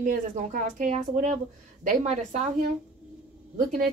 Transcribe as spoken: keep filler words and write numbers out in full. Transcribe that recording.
Females that's gonna cause chaos or whatever, they might have saw him looking at.